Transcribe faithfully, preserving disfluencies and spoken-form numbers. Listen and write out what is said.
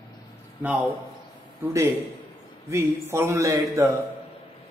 Now today we formulate the.